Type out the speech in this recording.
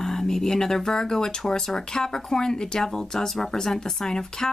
Maybe another Virgo, a Taurus, or a Capricorn. The Devil does represent the sign of